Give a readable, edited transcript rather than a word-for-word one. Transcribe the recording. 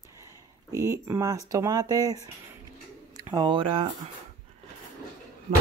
Y más tomates. Ahora.